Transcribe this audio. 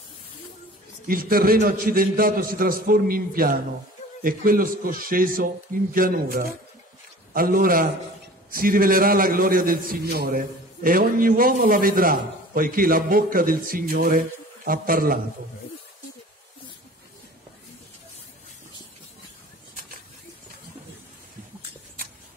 Il terreno accidentato si trasformi in piano e quello scosceso in pianura. Allora si rivelerà la gloria del Signore e ogni uomo la vedrà, poiché la bocca del Signore ha parlato.